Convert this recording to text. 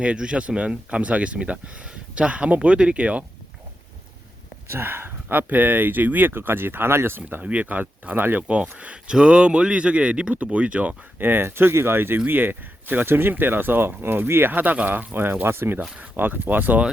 해 주셨으면 감사하겠습니다. 자, 한번 보여드릴게요. 자, 앞에 이제 위에 것까지 다 날렸습니다. 위에 다 날렸고, 저 멀리 저게 리프트 보이죠? 예, 저기가 이제 위에 제가 점심때라서 위에 하다가 왔습니다. 와서.